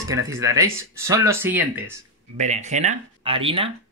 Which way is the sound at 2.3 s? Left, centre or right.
Centre.